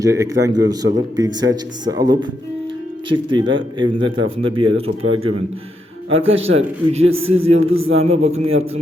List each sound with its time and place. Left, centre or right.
0.0 s a man's voice: centre
4.7 s speech: right
6.1 s a man's voice: right